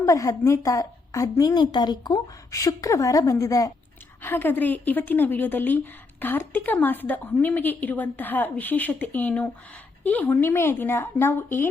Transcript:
November 15ನೇ ತಾರೀಕು ಶುಕ್ರವಾರ ಬಂದಿದೆ. ಹಾಗಾದರೆ ಇವತ್ತಿನ ವಿಡಿಯೋದಲ್ಲಿ ಕಾರ್ತಿಕ ಮಾಸದ ಹುಣ್ಣಿಮೆಗೆ ಇರುವಂತಹ ವಿಶೇಷತೆ ಏನು, ಈ ಹುಣ್ಣಿಮೆಯ ದಿನ ನಾವು ಏನು